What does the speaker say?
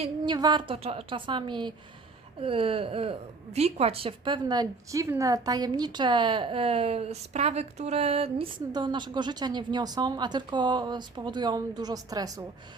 Nie warto czasami wikłać się w pewne dziwne, tajemnicze sprawy, które nic do naszego życia nie wniosą, a tylko spowodują dużo stresu.